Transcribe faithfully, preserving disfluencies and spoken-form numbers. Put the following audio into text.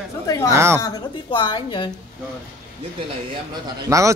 Xuống Thanh Hóa phải có tí quà anh nhỉ? Rồi, những cái này em nói thật anh. Nó có.